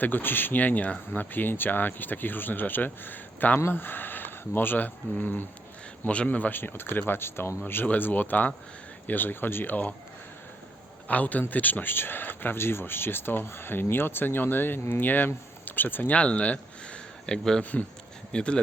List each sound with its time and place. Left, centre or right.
0.0 s speech: left
7.9 s speech: left
11.1 s speech: left
16.1 s speech: left
17.6 s speech: left